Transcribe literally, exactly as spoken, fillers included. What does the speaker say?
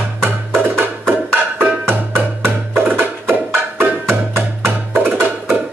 (no speech)